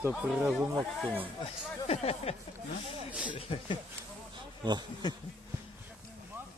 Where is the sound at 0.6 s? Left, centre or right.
Centre.